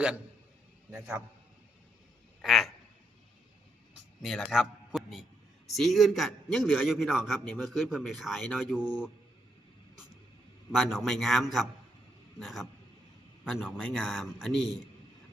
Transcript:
อน นะครับ นี่แหละครับนี่สีอื่นกันยังเหลืออยู่พี่น้องครับนี่เมื่อคืนเพิ่นไปขายเนาะอยู่ บ้านหนองไม้งามครับ นะครับ บ้านหนองไม้งาม อันนี้